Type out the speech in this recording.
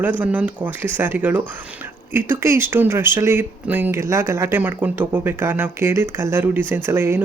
ಒಂದೊಂದು ಕಾಸ್ಟ್ಲಿ ಸ್ಯಾರಿಗಳು. ಇದಕ್ಕೆ ಇಷ್ಟೊಂದು ರಶಲ್ಲಿ ಹಿಂಗೆಲ್ಲ ಗಲಾಟೆ ಮಾಡ್ಕೊಂಡು ತೊಗೋಬೇಕಾ? ನಾವು ಕೇಳಿದ ಕಲರು, ಡಿಸೈನ್ಸ್ ಎಲ್ಲ ಏನು.